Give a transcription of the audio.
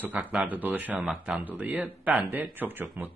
Sokaklarda dolaşamamaktan dolayı ben de çok çok mutluyum.